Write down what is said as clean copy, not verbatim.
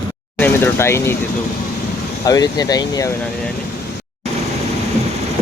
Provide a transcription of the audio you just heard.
અને મિત્રો, ટાઈની છે તો આવી રીતની ટાઈની આવે નાની નાની.